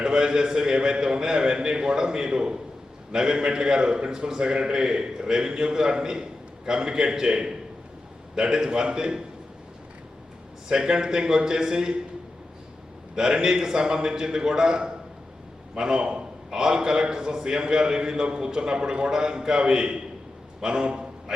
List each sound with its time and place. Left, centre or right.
0.0 s a man's voice: right
10.7 s a man's voice: right
13.1 s a man's voice: right
19.1 s a man's voice: right
20.6 s a sound: right